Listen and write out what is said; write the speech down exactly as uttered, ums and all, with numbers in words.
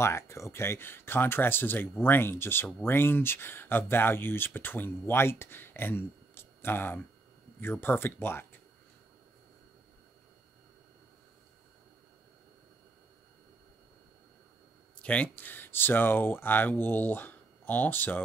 Black, okay? Contrast is a range. It's a range of values between white and um, your perfect black. Okay, so I will also